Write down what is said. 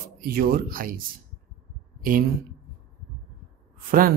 Your eyes. In front.